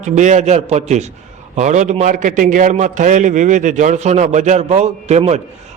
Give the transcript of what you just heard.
2025 Halvad marketing યાર્ડમાં થયેલી વિવિધ જણસોના બજાર ભાવ તેમજ